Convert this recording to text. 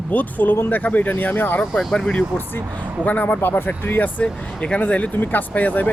বহুত প্রলোভন দেখাবে, এটা নিয়ে আমি আরও কয়েকবার ভিডিও করছি। ওখানে আমার বাবার ফ্যাক্টরি আছে, এখানে যাইলে তুমি কাজ পাইয়া যাবে।